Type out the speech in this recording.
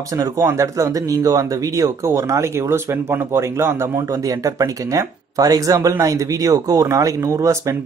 Option இருக்கும். அந்த இடத்துல வந்து நீங்கள் அந்த வீடியோவுக்கு ஒரு நாளைக்கு எவ்வளோ ஸ்பெண்ட் பண்ண போறீங்களோ அந்த அமௌண்ட் வந்து என்டர் பண்ணிக்கோங்க. ஃபார் எக்ஸாம்பிள் நான் இந்த வீடியோவுக்கு ஒரு நாளைக்கு 100 ரூபா ஸ்பெண்ட்